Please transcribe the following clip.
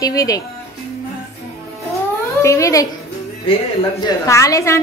TV देख, TV देख। लग जाएगा। खा ले।